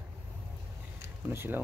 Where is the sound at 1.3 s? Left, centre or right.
Right.